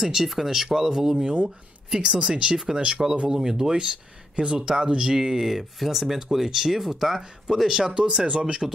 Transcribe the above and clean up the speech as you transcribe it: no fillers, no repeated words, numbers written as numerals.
Científica na Escola, volume 1, Ficção Científica na Escola, volume 2, resultado de financiamento coletivo, tá? Vou deixar todas essas obras que eu